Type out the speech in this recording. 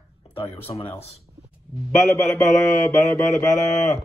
Thought you were someone else. Bada bada bada bada bada bada.